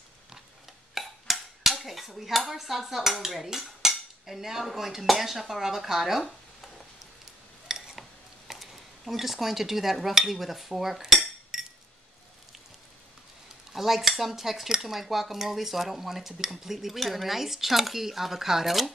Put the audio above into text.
Okay, so we have our salsa all ready, and now we're going to mash up our avocado. I'm just going to do that roughly with a fork. I like some texture to my guacamole, so I don't want it to be completely pureed. We have a nice chunky avocado.